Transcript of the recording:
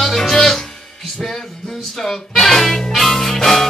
Just keep spending the stuff.